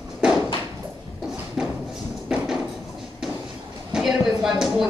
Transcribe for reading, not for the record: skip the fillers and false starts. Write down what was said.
Первый подход.